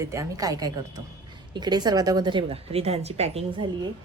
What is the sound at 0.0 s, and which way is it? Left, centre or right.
A woman's voice, centre.